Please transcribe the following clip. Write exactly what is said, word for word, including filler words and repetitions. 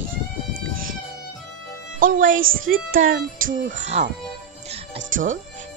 Always return to home. Atau.